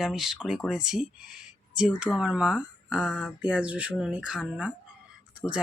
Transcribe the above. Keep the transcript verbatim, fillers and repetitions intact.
নিরামিষ করে করেছি, যেহেতু আমার মা পেঁয়াজ রসুন উনি খান না, তো।